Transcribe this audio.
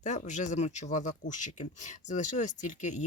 Та вже замульчувала кущики. Залишилось тільки їх.